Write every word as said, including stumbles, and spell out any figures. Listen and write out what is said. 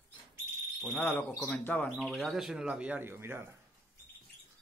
Pues nada, lo que os comentaba, novedades en el aviario, mirad.